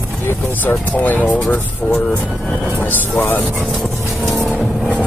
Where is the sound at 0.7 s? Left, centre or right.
Left.